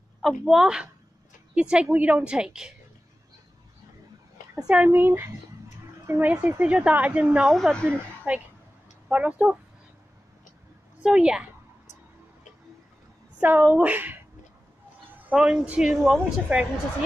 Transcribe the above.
Of what you take, what you don't take. You see what I mean? In my yesterday's video that I didn't know about the like bottle stuff. So yeah. So going to over to Fergie to see.